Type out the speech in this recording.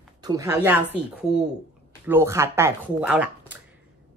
ถุงเท้ายาว4คู่ low cut 8คู่เอาล่ะ